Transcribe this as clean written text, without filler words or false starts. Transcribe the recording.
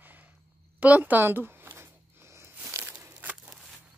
Plantando.